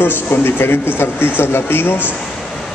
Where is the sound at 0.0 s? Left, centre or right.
Left.